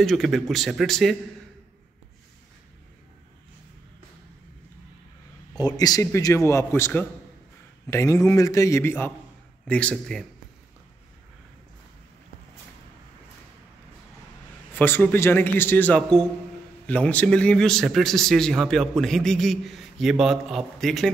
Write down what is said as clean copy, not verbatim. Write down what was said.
जो कि बिल्कुल सेपरेट से है। और इस साइड पे जो है वो आपको इसका डाइनिंग रूम मिलता है, ये भी आप देख सकते हैं। फर्स्ट फ्लोर पे जाने के लिए स्टेज आपको लाउंज से मिल रही है व्यू, सेपरेट से स्टेज यहाँ पे आपको नहीं दी गई, ये बात आप देख लें।